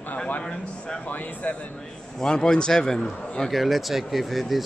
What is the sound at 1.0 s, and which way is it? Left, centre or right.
Speech, left.